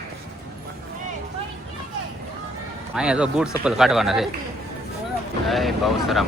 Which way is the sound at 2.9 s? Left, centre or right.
Centre.